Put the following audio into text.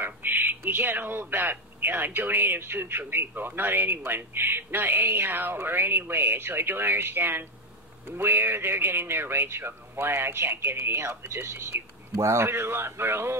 You can't hold back donated food from people. Not anyone. Not anyhow or any way. So I don't understand where they're getting their rights from and why I can't get any help with this issue. Wow. For a whole